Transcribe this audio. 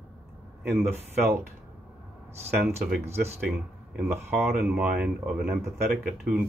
In the felt sense of existing in the heart and mind of an empathetic, attuned